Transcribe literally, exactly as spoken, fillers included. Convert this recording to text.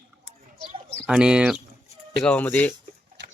आणि गावामध्ये.